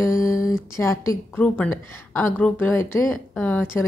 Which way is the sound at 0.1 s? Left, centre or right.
Left.